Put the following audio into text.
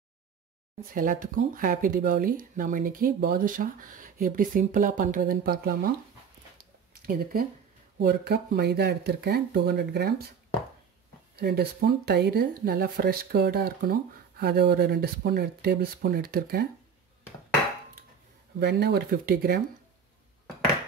எல்லாத்துக்கும் ஹாப்பி தீபாவளி. நம்ம இன்றைக்கி பாதுஷா எப்படி சிம்பிளாக பண்ணுறதுன்னு பார்க்கலாமா? இதுக்கு ஒரு கப் மைதா எடுத்திருக்கேன், 200 கிராம்ஸ். 2 ஸ்பூன் தயிர், நல்லா ஃப்ரெஷ் கர்டாக இருக்கணும், அதை ஒரு 2 spoon table spoon எடுத்திருக்கேன். வெண்ணெய் ஒரு 50 கிராம்.